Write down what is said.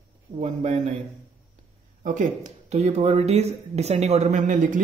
1/9। Okay, तो ये probabilities descending order में हमने लिख ली।